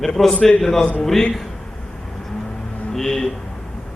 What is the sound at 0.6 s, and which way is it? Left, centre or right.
Speech, centre.